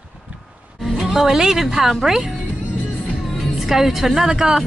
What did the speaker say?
Well, we're leaving Poundbury to go to another garden.